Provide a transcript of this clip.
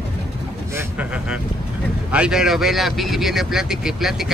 Ay, pero ve la Pili viene plática y plática.